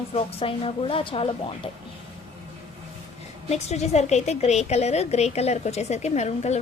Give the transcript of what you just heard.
Frocks అయినా కూడా చాలా బాగుంటాయి. నెక్స్ట్ వచ్చేసరికి అయితే grey colour. Grey కలర్కి వచ్చేసరికి మెరూన్ కలర్.